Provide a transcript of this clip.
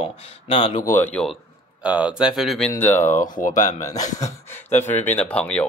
那如果有在菲律宾的伙伴们，在菲律宾的朋友。